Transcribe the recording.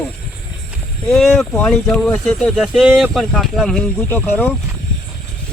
એ પાણી જવું હશે તો જશે, પણ ખાટલા મૂંઘું તો ખરો.